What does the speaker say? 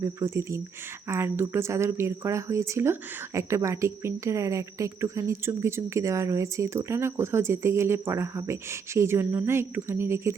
প্রতিদিন। আর দুটো চাদর বের করা হয়েছিল, একটা বাটিক প্রিন্টের আর একটা একটুখানি চুমকি চুমকি দেওয়া রয়েছে। তো ওটা না কোথাও যেতে গেলে পরা হবে, সেই জন্য না একটুখানি রেখে।